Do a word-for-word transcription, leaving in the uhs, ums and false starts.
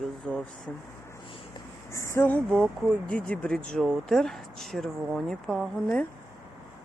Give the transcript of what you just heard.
Зовсім. З цього боку Діді Бріджоутер, червоні пагони.